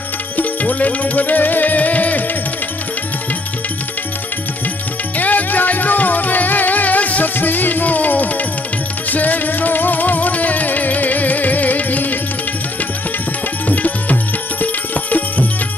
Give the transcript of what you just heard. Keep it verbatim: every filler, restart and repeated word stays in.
ઓલે નુગરે એ જાયલો રે સતીનો શેરનો રે.